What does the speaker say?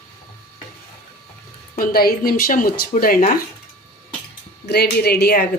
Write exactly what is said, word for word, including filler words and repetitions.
ಒಂದು ಐದು ನಿಮಿಷ ಮುಚ್ಚಿಬಿಡೋಣ, ಗ್ರೇವಿ ರೆಡಿ ಆಗುತ್ತೆ.